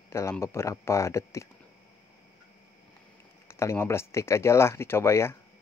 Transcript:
Dalam beberapa detik. Kita 15 detik aja lah dicoba ya.